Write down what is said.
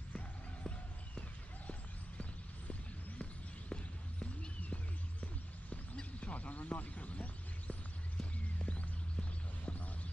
How much did you charge? 190 quid, wasn't it?